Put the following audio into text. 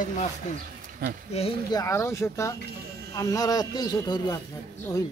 মাছ কিনছি। এহিন যে 250টা, আপনারা 300 ধরিয়া আপনার।